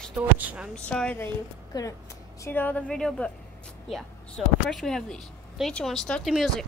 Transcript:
Storch. I'm sorry that you couldn't see the other video, but yeah. So first we have these. 3, 2, 1, start the music.